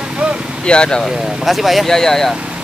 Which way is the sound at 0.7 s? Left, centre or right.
Left.